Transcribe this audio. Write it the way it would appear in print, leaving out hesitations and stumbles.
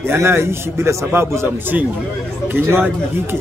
Yanayeishi bila sababu za msingi. Kinywaji hiki.